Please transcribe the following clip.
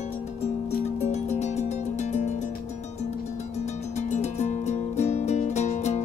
(no speech)